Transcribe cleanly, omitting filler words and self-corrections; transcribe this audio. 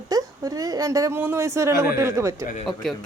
ഒരു 2.5-3 വയസ്സ് വരെയുള്ള കുട്ടികൾക്ക് പറ്റും. ഓക്കെ.